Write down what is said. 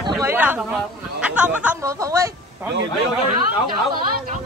Quỷ rồi. Anh Phong mượn phụ đi.